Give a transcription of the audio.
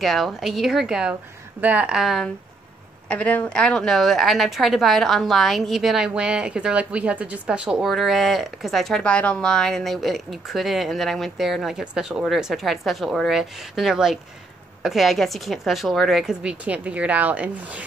A year ago, that evidently, I don't know, and I've tried to buy it online even. I went, because they're like, we have to just special order it, because I tried to buy it online and you couldn't, and then I went there and like, you have to special order it, so I tried to special order it. Then they're like, okay, I guess you can't special order it because we can't figure it out, and